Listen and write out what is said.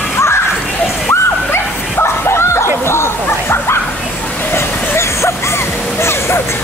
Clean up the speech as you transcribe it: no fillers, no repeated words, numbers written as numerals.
Okay, we can hit the light.